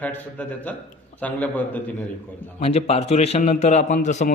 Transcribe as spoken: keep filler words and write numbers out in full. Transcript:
फॅटसुद्धा त्याचा चांगल्या पद्धतीने रिकवर झाला. म्हणजे पार्च्युरेशन नंतर आपण जसं.